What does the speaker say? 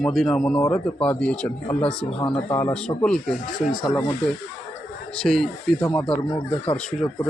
Medina মনোয়ারাতে পা দিয়েছেন। আল্লাহ সুবহানাহু ওয়া তাআলা সকলকে সেই সালামতে সেই পিতামাতার মুখ দেখার সুযোগ করে।